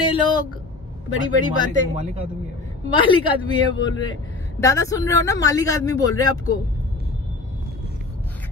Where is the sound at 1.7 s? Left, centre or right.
Centre.